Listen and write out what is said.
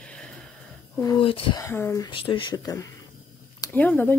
Вот, что еще там? Я вам давно